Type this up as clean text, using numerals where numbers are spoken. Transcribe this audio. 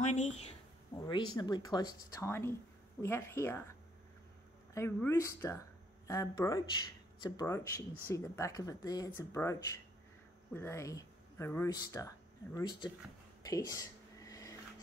Tiny, or reasonably close to tiny, we have here a rooster brooch. It's a brooch, you can see the back of it there. It's a brooch with a rooster piece.